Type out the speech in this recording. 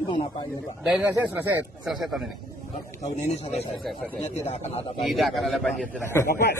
Gimana Pak ini Pak? Drainase selesai tahun ini. Tahun ini selesai. Artinya tidak akan ada banjir. Tidak akan ada banjir. Tidak. Bapak.